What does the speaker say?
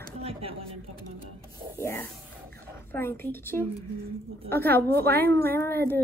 I like that one in Pokemon Go. Yeah. Flying Pikachu? Mm-hmm. Okay, well, why am I gonna do